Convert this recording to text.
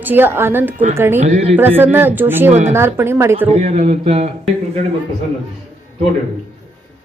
ಆನಂದ್ ಕುಲಕರ್ಣಿ, ಪ್ರಸನ್ನ ಜೋಶಿ ವಂದನಾರ್ಪಣೆ ಮಾಡಿದರು. ಹಿರಿಯರಾದಂಥ ಕುಲಕರ್ಣಿ ಮತ್ತು ಪ್ರಸನ್ನ ತೋಟ.